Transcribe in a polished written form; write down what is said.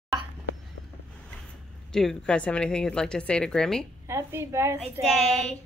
Do you guys have anything you'd like to say to Grammy? Happy birthday.